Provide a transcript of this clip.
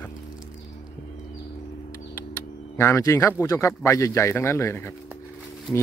งามจริงครับคุณผู้ชมครับใบใหญ่ๆทั้งนั้นเลยนะครับ